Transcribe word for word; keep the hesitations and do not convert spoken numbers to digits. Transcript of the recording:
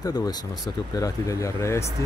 Dove sono stati operati degli arresti.